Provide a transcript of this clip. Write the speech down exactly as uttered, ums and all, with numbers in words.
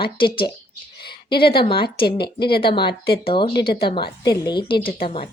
တစ် တစ် နှစ်ဒသမတစ်နှစ် နှစ်ဒသမတစ်သုံး နှစ်ဒသမတစ်လေး နှစ်ဒသမ